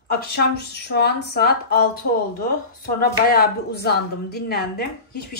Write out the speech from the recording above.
Akşam şu an saat 6 oldu. Sonra bayağı bir uzandım, dinlendim. Hiçbir